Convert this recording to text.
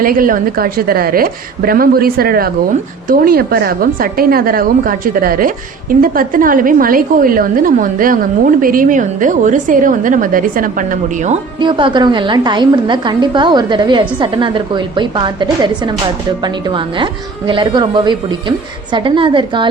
நிலைகளில் வந்து காட்சி தராரு. பிரம்மபுரீஸ்வரராகவும் தோணியப்பராகவும் சட்டைநாதராகவும் காட்சி தராரு. இந்த 10 நாளுமே மலை கோவிலில் வந்து நம்ம வந்து அவங்க 3 பேரையுமே வந்து ஒரு சேர வந்து நம்ம தரிசனம் பண்ண முடியும். வீடியோ பார்க்குறவங்க எல்லாம் டைம் இருந்தால் கண்டிப்பாக ஒரு தடவையாச்சும் சட்டநாதர் கோயில் போய் பார்த்துட்டு தரிசனம் பார்த்துட்டு பண்ணிட்டு வாங்க. உங்க எல்லாருக்கும் ரொம்பவே பிடிக்கும். சட்டநாதர் கால்.